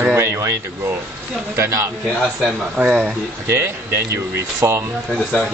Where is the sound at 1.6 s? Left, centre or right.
Right.